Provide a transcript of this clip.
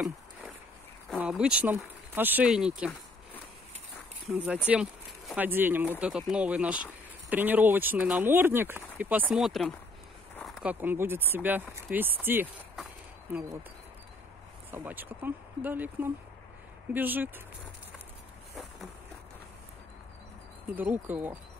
На обычном ошейнике. Затем оденем вот этот новый наш тренировочный намордник и посмотрим, как он будет себя вести. Ну вот. Собачка там вдали к нам бежит. Друг его.